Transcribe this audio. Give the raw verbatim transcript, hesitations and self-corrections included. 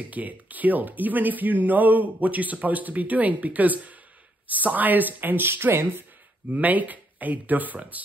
Get killed, even if you know what you're supposed to be doing, because size and strength make a difference.